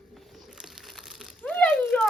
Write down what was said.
Niye yiyor?